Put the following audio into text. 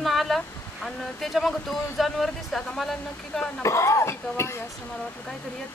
आला आणि त्याच्या मागं तो जनावर दिसला. आता मला नक्की कळा ना का वाघ आहे असं मला वाटलं काहीतरी.